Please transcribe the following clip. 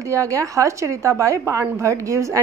दिया गया Harshacharita by Banabhatta gives an